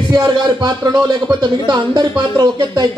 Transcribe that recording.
కేసీఆర్ గారి పాత్రనో లేకపోతే మిగతా అందరి పాత్ర ఒక ఎత్తు అయితే.